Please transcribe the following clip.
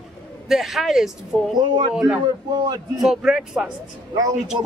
The highest for Forward, forward. For breakfast.